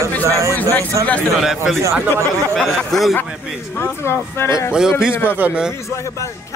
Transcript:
You know that Philly. Philly. Where your peach puff at, man?